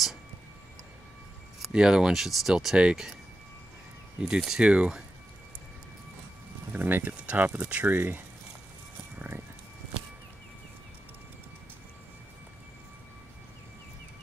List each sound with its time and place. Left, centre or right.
1.7 s speech: centre
4.2 s speech: centre
6.7 s speech: right